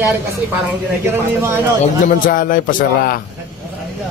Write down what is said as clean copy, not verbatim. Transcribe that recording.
Kasi parang hindi na Huwag naman sana ipasara.